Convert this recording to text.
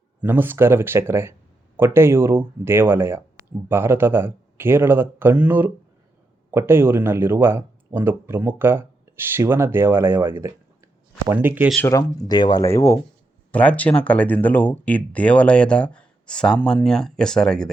ನಮಸ್ಕಾರ ವೀಕ್ಷಕರೇ, ಕೊಟ್ಟಿಯೂರು ದೇವಾಲಯ ಭಾರತದ ಕೇರಳದ ಕಣ್ಣೂರು ಕೊಟ್ಟಯೂರಿನಲ್ಲಿರುವ ಒಂದು ಪ್ರಮುಖ ಶಿವನ ದೇವಾಲಯವಾಗಿದೆ. ವಂಡಿಕೇಶ್ವರಂ ದೇವಾಲಯವು ಪ್ರಾಚೀನ ಕಾಲದಿಂದಲೂ ಈ ದೇವಾಲಯದ ಸಾಮಾನ್ಯ ಹೆಸರಾಗಿದೆ.